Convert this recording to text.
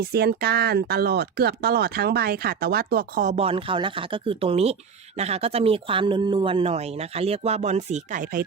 เสี้ยนก้านตลอดเกือบตลอดทั้งใบค่ะ แต่ว่าตัวคอบอลเขานะคะ ก็คือตรงนี้นะคะ ก็จะมีความนวลๆหน่อยนะคะ เรียกว่าบอนสีไก่ไพ